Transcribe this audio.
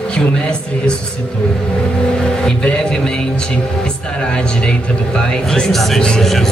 Que o Mestre ressuscitou e brevemente estará à direita do Pai que está no céu.